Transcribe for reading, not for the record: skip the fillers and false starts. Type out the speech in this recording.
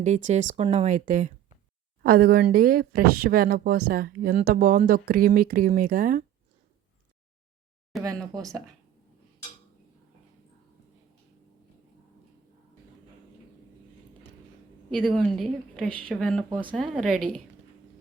చేసుకున్నాం అయితే. అదిగోండి ఫ్రెష్ వెన్నపూస ఎంత బాగుందో, క్రీమీ క్రీమీగా వెన్నపూస. ఇదిగోండి ఫ్రెష్ వెన్నపూస రెడీ.